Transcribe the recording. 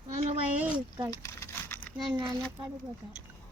నన్ను పోయి ఇక్కడ నన్ను నాన్న కాడికి పోతా.